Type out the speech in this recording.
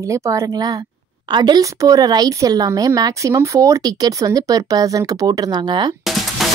நீங்களே பாருங்களேன். அடல்ட்ஸ் போகிற ரைட்ஸ் எல்லாமே மேக்ஸிமம் 4 டிக்கெட்ஸ் வந்து பெர் பர்சனுக்கு போட்டிருந்தாங்க.